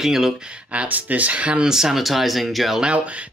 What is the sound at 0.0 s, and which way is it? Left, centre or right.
Speech, centre.